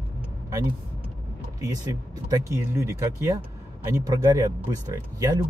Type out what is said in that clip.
Они, если такие люди, как я, они прогорят быстро. Я люблю.